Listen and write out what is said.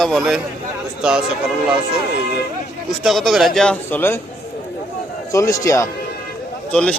বলে উস্তা আছে, করলা আছে। এই যে উস্তা কত করে যা চলে? 40 টাকা, 40।